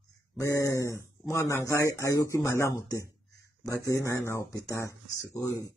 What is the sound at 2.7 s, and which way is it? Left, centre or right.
Speech, left.